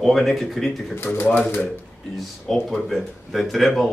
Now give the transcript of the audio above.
Ove neke kritike koje dolaze iz oporbe da je trebalo